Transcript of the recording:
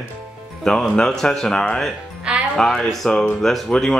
Don't, no touching, all right? All right, so let's, what do you want?